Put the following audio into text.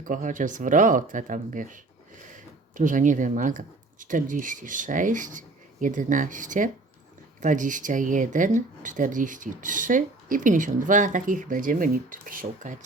Tylko chociaż zwrot, a tam wiesz, dużo nie wymaga. 46, 11, 21, 43 i 52. Takich będziemy liczb szukać.